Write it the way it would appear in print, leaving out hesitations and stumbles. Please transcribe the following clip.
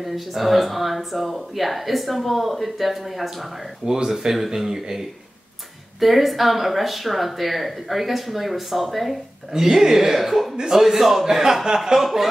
And it's just always on. So yeah, Istanbul, it definitely has my heart. What was the favorite thing you ate? There's a restaurant there. Are you guys familiar with Salt Bae? Yeah. Cool. This is Salt Bae.